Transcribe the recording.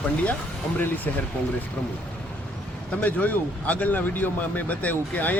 પંડ્યા, અમરેલી શહેર કોંગ્રેસ પ્રમુખ. તમે જોયું, આગળના વિડીયોમાં મેં બતાવ્યું કે અહીંયા.